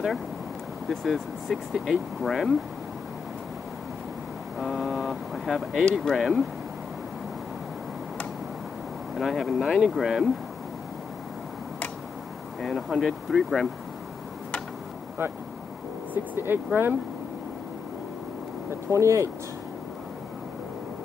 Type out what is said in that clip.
This is 68 gram. I have 80 gram, and I have 90 gram, and 103 gram. All right, 68 gram at 28.